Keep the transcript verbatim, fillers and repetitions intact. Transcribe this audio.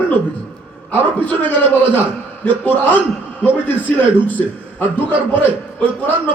নবীজি। আরো পিছনে গেলে বলা যায় যে কোরআন নবীজির সিনায় ঢুকছে, আর ঢুকার পরে ওই কোরআন।